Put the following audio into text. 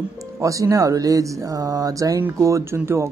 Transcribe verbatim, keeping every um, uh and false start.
असिनाहरूले जाइन्टको जुन त्यो।